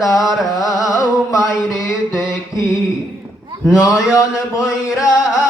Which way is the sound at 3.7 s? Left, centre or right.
Left.